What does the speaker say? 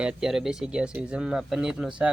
અત્યારે બેસી ગયા છે જમવા પનીરનું શાક.